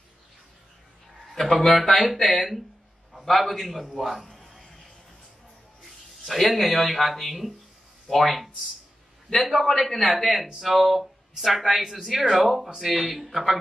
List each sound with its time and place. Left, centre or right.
1.5 s speech: left
1.8 s speech: centre
3.3 s speech: centre
4.5 s a sound: centre
6.2 s speech: centre